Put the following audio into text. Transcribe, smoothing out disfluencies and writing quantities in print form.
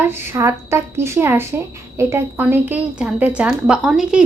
আর স্বাদটা কিসে আসে এটা অনেকেই জানতে চান বা অনেকেই।